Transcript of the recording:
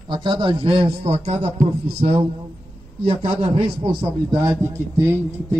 A cada gesto, a cada profissão e a cada responsabilidade que tem.